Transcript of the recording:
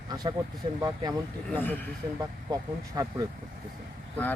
আশা করতেছেন বা কেমন কীটনাশক দিচ্ছেন বা কখন সার প্রয়োগ করতেছেন? আর।